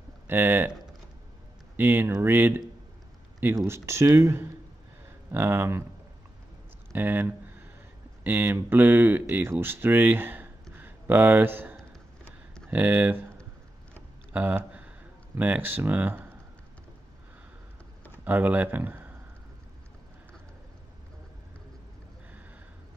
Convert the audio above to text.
At n red equals 2 and n blue equals 3, both have a maxima overlapping.